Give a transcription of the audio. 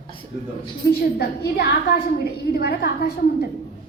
విశుద్ధం. ఇది ఆకాశం, ఇది వరకు ఆకాశం ఉంటుంది.